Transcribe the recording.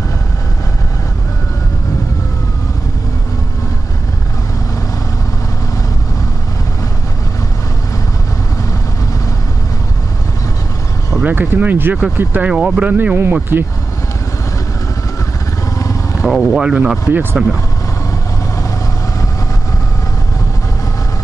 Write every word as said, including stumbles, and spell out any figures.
O problema é que aqui não indica que tem obra nenhuma aqui. Ó, o óleo na pista, meu.